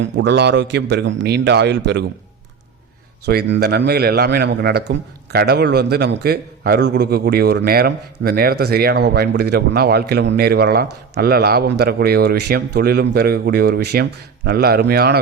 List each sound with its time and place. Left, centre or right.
0.0 s a man's voice: right
3.2 s a man's voice: right